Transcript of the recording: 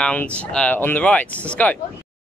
Round on the rides. Let's go.